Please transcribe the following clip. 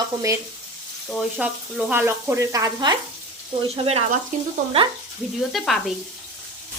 রকমের, তো ওই সব লোহা লক্করের কাজ হয়, তো ওইসবের আওয়াজ কিন্তু তোমরা ভিডিওতে পাবেই।